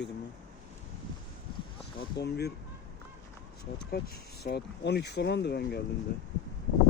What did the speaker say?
Yedim ha. Saat 11, saat kaç? Saat 12 falandı ben geldiğimde.